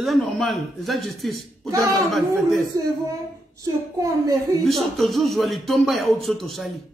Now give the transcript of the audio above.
Eza normal, eza justice. Car nous recevons ce qu'on mérite. Biso tozozwa litomba ya oyo biso tosali.